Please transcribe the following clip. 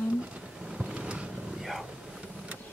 Ja.